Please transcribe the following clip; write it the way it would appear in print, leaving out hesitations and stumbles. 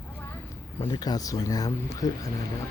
บรรยากาศสวยงามคือขนาดนะครับ